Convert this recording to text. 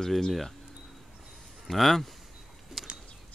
Ve nia. Ha?